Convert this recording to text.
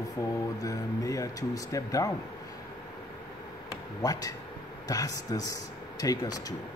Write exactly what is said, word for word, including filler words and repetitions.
For the mayor to step down. What does this take us to?